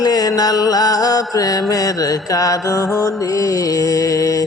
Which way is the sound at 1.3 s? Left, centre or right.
Left.